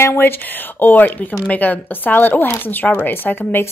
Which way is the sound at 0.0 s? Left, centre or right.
Left.